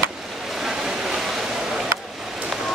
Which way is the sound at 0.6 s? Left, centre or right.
Centre.